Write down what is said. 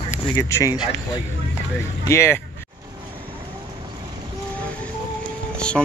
Let me get change. Yeah.